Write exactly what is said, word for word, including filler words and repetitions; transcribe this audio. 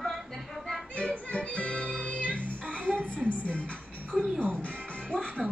مرحبا بالجميع. أهلا سمسم، كل يوم واحدة.